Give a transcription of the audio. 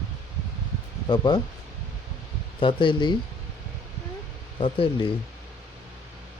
ಪಾಪ, ತಾತ ಎಲ್ಲಿ? ತಾತ ಎಲ್ಲಿ?